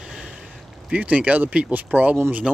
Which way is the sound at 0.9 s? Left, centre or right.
Right.